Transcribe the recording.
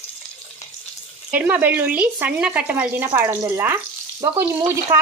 ಎಡ್ಮ ಬೆಳ್ಳುಳ್ಳಿ ಸಣ್ಣ ಕಟ್ಟ ಮಲ್ದಿನ ಪಾಡೊಂದುಲ್ಲ. ಬೊಕೊಂಜಿ ಮೂಜಿ.